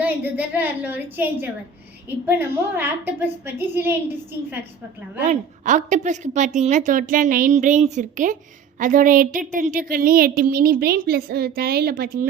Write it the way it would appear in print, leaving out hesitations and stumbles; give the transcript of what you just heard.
இந்த தடவை அதில் ஒரு சேஞ்ச் அவர். இப்போ நம்ம ஆக்டோபஸ் பற்றி சில இன்ட்ரெஸ்டிங் ஃபேக்ட்ஸ் பார்க்கலாம். ஒன், ஆக்டோபஸ்க்கு பார்த்தீங்கன்னா டோட்டலாக 9 பிரெயின்ஸ் இருக்குது. அதோட 8 டென்டக்கல்லையும் 8 mini brain plus தலையில் பார்த்தீங்கன்னா.